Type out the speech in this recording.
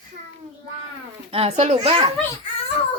ข้างล่าง สรุปว่า ไม่เอา